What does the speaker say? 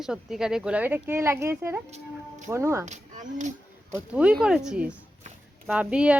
সত্যিকারের গোলাপ। এটা কে লাগিয়েছে রে? বনুয়া? ও তুই করেছিস? বাবি।